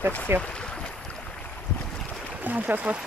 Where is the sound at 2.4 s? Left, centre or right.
Right.